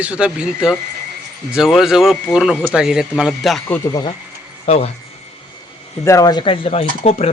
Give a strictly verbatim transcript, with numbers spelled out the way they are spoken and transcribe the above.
सुद्धा भिंत जवळजवळ पूर्ण होत आलेली आहे. तुम्हाला दाखवतो बघा. हो का, हे दरवाजा काढले बघा, इथं कोपऱ्यात.